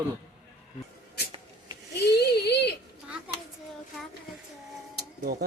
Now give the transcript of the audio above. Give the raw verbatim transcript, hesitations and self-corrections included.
का करायचं, का करायचं? धोका.